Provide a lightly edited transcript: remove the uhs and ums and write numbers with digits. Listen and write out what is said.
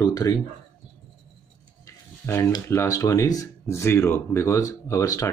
2 3, and last one is 0 because our starting.